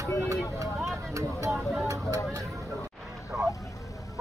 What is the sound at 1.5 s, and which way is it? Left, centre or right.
Speech, centre.